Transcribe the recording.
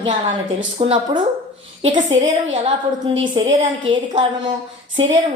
జ్ఞానాన్ని తెలుసుకున్నప్పుడు ఇక శరీరం ఎలా పుడుతుంది, శరీరానికి ఏది కారణమో, శరీరం.